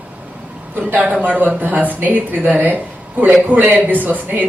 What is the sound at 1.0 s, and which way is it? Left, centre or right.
Speech, right.